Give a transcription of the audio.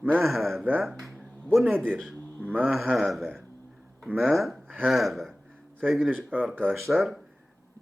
Ma hâzâ, bu nedir? Ma hâzâ. Ma hâzâ. Sevgili arkadaşlar,